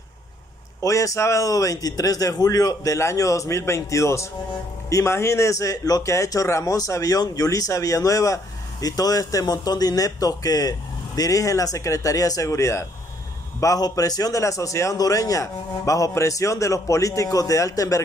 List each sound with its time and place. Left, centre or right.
0.8 s a man's voice: left
13.6 s a man's voice: left